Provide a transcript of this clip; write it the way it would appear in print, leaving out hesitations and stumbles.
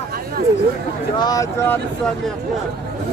جان، جان، جان.